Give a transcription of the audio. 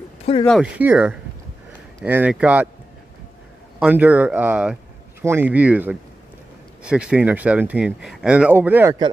Put it out here, and it got under 20 views, like 16 or 17. And then over there, it got